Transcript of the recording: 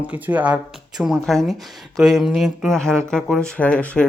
কিছু আর কিচ্ছু মাখায়নি। তো এমনি একটু হালকা করে।